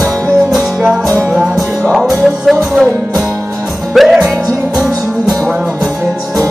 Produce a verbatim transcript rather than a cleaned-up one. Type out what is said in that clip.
Up in the sky, black and all of the sun rays, buried deep into the ground amidst the